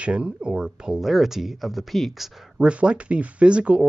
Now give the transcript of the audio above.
Or polarity of the peaks reflect the physical